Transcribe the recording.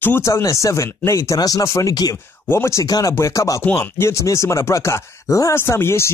2007 na international friendly game, wɔn kye Ghana bɔ ɛka baako a yɛntumi nsi ma na braka. Last time yɛhyia.